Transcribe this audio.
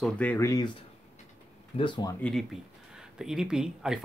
So they released this one, EDP. The EDP, I